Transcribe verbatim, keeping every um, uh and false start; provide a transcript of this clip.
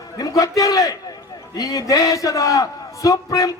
ನಿಮ್ಗೆ ಗೊತ್ತಿರಲಿ, ಈ ದೇಶದ ಸುಪ್ರೀಂ.